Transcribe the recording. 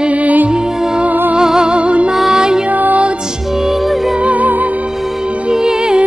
有那有情人。